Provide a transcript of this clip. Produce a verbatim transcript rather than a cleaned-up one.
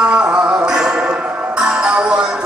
I want.